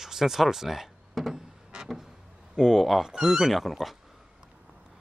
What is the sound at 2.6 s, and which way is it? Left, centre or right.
Speech, centre.